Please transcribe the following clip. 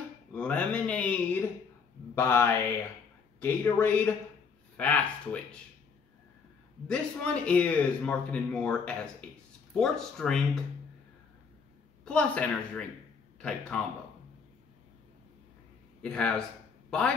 Lemonade by Gatorade Fastwitch. This one is marketed more as a sports drink plus energy drink type combo. It has 5